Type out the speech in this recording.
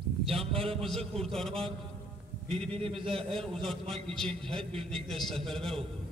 Canlarımızı kurtarmak, birbirimize el uzatmak için hep birlikte seferber olduk.